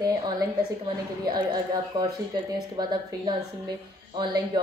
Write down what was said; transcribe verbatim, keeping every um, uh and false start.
हैं ऑनलाइन पैसे कमाने के लिए। अगर आप कोर्सेज करते हैं, उसके बाद आप फ्रीलांसिंग में ऑनलाइन जॉब।